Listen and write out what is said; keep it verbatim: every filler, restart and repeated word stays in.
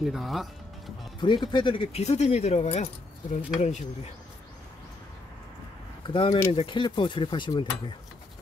입니다. 브레이크 패드 이렇게 비스듬히 들어가요. 이런, 이런 식으로요. 그 다음에는 이제 캘리퍼 조립하시면 되고요.